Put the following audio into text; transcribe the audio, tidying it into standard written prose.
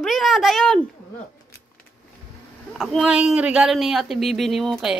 Abri na, dayon. Ako nga yung regalo ni Ate Bibi nimo kay.